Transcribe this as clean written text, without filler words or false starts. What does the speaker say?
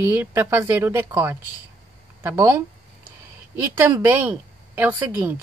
Para fazer o decote, tá bom? E também é o seguinte.